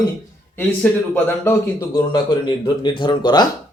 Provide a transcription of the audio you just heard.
এই সেটের উপাদানটাও কিন্তু গণনা করে নির্ধারণ করা।